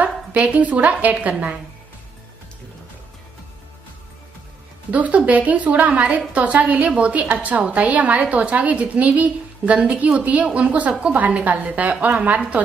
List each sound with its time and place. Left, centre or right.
0.0 s a woman's voice: right
4.9 s a woman's voice: right
11.1 s a woman's voice: right